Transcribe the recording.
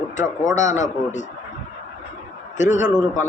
உற்ற கோடான கோடி. திருகலுறு பல.